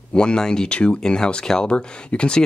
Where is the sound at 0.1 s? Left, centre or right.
Left.